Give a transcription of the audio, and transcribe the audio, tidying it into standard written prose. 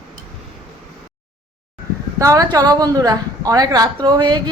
তাহলে চলো বন্ধুরা, অনেক রাত্র হয়ে।